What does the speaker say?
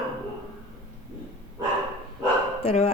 तर.